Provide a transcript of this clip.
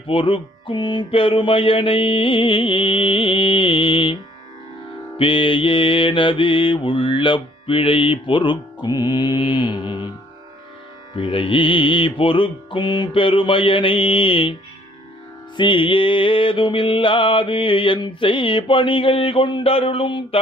பொறுக்கும் பெருமையனை பேயேனது உள்ள பிழை பொறுக்கும் பிழை பொறுக்கும் பெருமையனை சீயேதுமில்லாது என் செய் பணிகள் கொண்டருளும்.